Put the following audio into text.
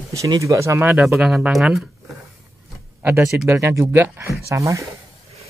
Di sini juga sama, ada pegangan tangan. Ada seat beltnya juga sama.